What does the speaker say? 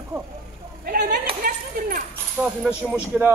على مالنا حنا شنو درنا؟ صافي ماشي مشكلة.